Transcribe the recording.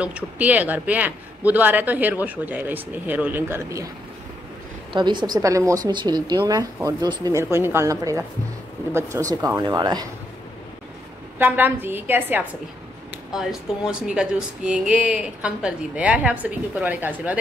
लोग छुट्टी है, घर पे हैं, बुधवार है तो हेयर वॉश हो जाएगा, इसलिए हेयर ऑयलिंग कर दिया। तो अभी सबसे पहले मौसमी छीलती हूँ मैं, और जूस भी मेरे को ही निकालना पड़ेगा क्योंकि बच्चों से काम होने वाला है। राम राम जी, कैसे आप सभी? आज तो मौसमी का जूस पियेंगे। हम पर जी दया है, आप सभी के ऊपर वाले का आशीर्वाद।